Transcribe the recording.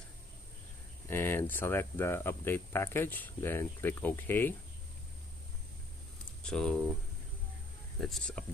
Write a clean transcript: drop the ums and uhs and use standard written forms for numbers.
And select the update package, then click OK. So let's update.